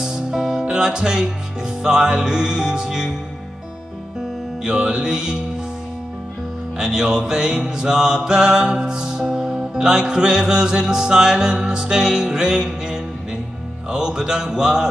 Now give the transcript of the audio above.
That I take if I lose you. Your leaf and your veins are birds, like rivers in silence they ring in me. Oh, but don't worry.